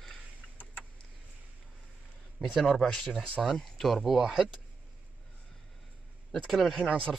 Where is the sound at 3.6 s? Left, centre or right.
Centre.